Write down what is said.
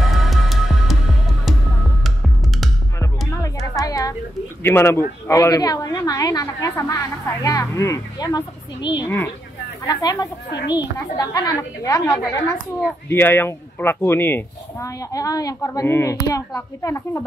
Mana, Bu? Emang lagi ada saya. Gimana, Bu? Awalnya, Bu? Jadi awalnya main anaknya sama anak saya. Dia masuk ke sini. Anak saya masuk ke sini. Nah, sedangkan anak dia nggak boleh masuk. Dia yang pelaku nih. Nah, ya, yang korban ini, yang pelaku itu anaknya nggak.